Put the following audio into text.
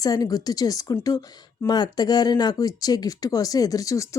గుర్తు చేసుకుంటూ మా అత్తగారు నాకు ఇచ్చే గిఫ్ట్ కోసం ఎదురు చూస్తూ.